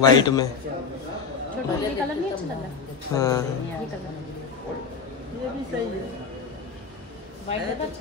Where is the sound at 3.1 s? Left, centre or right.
Centre.